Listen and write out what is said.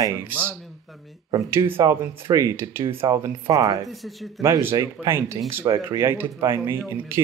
Caves. From 2003 to 2005, mosaic paintings were created by me in.